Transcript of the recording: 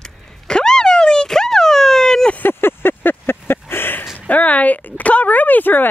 Come on, Ellie, come on. All right, call Ruby through it.